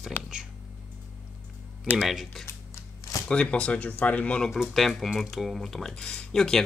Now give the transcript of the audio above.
Strange di Magic. Così posso fare il mono blu tempo molto molto meglio. Io chiedo.